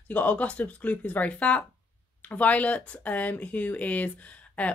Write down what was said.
You got Augustus Gloop, who's very fat, Violet, who is